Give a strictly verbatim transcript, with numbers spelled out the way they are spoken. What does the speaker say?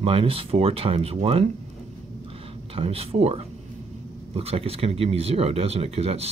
Minus four times one times four. Looks like it's gonna give me zero, doesn't it? 'Cause that's